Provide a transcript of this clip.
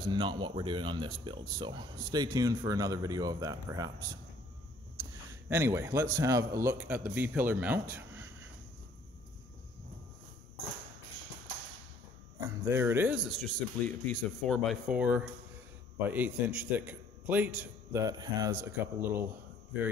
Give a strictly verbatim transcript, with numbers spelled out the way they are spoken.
Not what we're doing on this build, so stay tuned for another video of that perhaps. Anyway, let's have a look at the B-pillar mount. And there it is. It's just simply a piece of four by four by eighth inch thick plate that has a couple little very